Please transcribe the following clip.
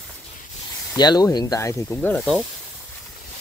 Giá lúa hiện tại thì cũng rất là tốt.